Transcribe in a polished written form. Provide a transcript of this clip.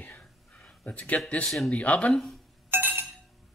Let's get this in the oven.